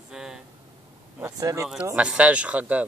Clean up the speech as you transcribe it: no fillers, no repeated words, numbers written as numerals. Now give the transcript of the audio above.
זה. רוצה ליטוף? מסאז' חגב.